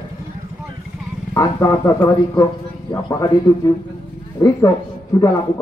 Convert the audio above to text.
Antara Riko, siapakah dituju? Riko sudah lakukan.